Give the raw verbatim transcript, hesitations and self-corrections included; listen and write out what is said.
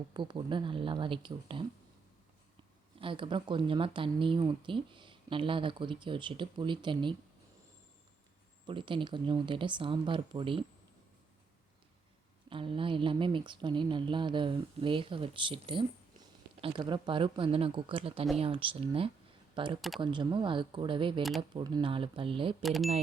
உப்பு போட்டு நல்லா வதக்கி விட்டேன். அதுக்கப்புறம் கொஞ்சமாக தண்ணியும் ஊற்றி நல்லா அதை கொதிக்க வச்சுட்டு புளி தண்ணி புளி தண்ணி கொஞ்சம் ஊற்றிட்டு சாம்பார் பொடி நல்லா எல்லாமே மிக்ஸ் பண்ணி நல்லா அதை வேக வச்சுட்டு, அதுக்கப்புறம் பருப்பு வந்து நான் குக்கரில் தனியாக வச்சுருந்தேன். பருப்பு கொஞ்சமும் அது கூடவே வெள்ளைப்பூண்டு நாலு பல், பெருங்காயம்.